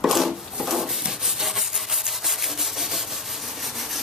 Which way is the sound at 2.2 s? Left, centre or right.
Centre.